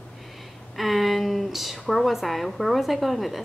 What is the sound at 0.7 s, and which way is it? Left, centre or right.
A woman's voice, centre.